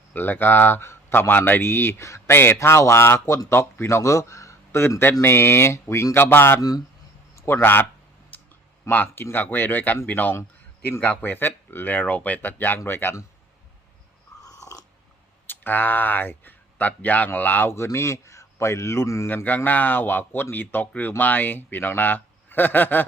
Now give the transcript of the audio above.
แล้วก็ทำงานได้ดี แต่ถ้าว่าฝนตกพี่น้องเออ ตื่นเต้นแน่ วิ่งกลับบ้าน ฝนราด มากินกาแฟด้วยกันพี่น้อง กินกาแฟเสร็จแล้วเราไปตัดยางด้วยกัน อ้าย ตัดยางหลาวคืนนี้ ไปลุ้นกันข้างหน้าว่าฝนอีตกหรือไม่ พี่น้องนะ